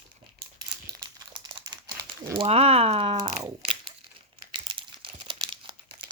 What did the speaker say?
Wow.